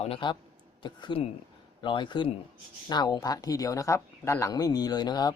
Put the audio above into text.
นะครับ จะขึ้นลอยขึ้นหน้าองค์พระที่เดียวนะครับ ด้านหลังไม่มีเลยนะครับ